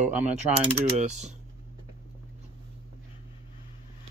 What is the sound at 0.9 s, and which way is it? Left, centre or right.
Speech, right.